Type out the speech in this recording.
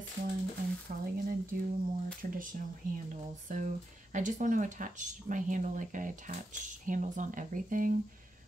This one, I'm probably gonna do a more traditional handle. So I just want to attach my handle like I attach handles on everything.